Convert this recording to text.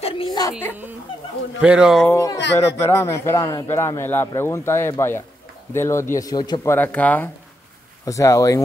Terminaste. Sí. Pero espérame. La pregunta es, vaya, de los 18 para acá, o sea, en